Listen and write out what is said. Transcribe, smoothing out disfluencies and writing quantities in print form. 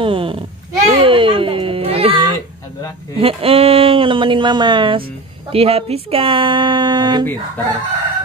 Satu lagi. Nemenin Mamas. Dihabiskan. Ini pinter.